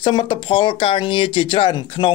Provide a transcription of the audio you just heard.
សមិទ្ធផលការងារជាច្រើនក្នុង។